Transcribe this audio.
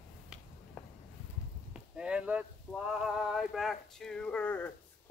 And let's fly back to Earth.